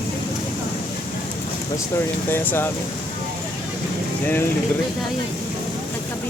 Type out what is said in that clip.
Pastor, yun tayo sa amin. Yan ang libre. Dito tayo. Nagkabi.